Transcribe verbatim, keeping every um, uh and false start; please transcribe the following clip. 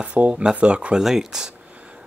Methyl methacrylate.